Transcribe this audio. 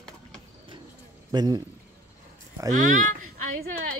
Ven, ahí. Ah, ahí se la...